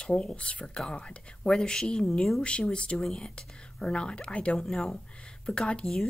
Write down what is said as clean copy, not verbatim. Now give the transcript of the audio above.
Holes for God. Whether she knew she was doing it or not, I don't know. But God used